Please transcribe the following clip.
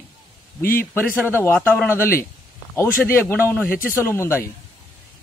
ಈ ಪರಿಸರದ ವಾತಾವರಣದಲ್ಲಿ ಔಷಧಿಯ ಗುಣವನ್ನು ಹೆಚ್ಚಿಸಲು ಮುಂದಾಗಿ.